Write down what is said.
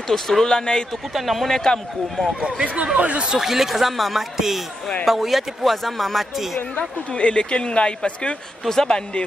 Tosolola na ye, tokutani, namonaka mokolo moko. Oyo ezosokileki aza mama te, bakoya te mpo aza mama te. Nga kutu elekeli ngai parce que toza bandeko.